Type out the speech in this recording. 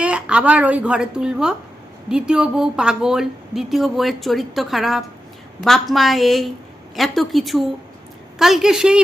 আবার ওই ঘরে তুলব। দ্বিতীয় বউ পাগল, দ্বিতীয় বউয়ের চরিত্র খারাপ, বাপ মা এই এত কিছু। কালকে সেই।